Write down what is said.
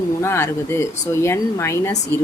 3 60. So n minus.